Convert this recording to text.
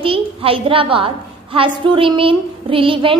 Hyderabad has to remain relevant.